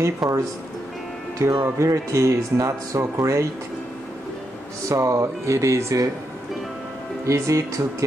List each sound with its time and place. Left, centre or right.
0.2 s a woman's voice: centre
1.4 s speech: right
4.8 s speech: right
7.2 s speech: right